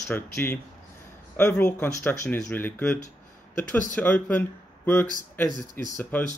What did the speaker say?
Stroke G. Overall construction is really good. The twist to open works as it is supposed.